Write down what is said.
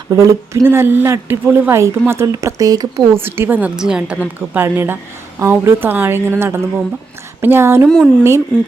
വെളുപ്പിന് നല്ല അടിപൊളി വൈബ് മാത്രമല്ല, പ്രത്യേക പോസിറ്റീവ് എനർജിയാണ് കേട്ടോ നമുക്ക് പഴനിയുടെ ആ ഒരു താഴെ ഇങ്ങനെ നടന്നു പോകുമ്പോൾ. അപ്പം ഞാനും ഉണ്ണിയും.